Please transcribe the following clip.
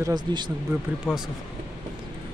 Различных боеприпасов.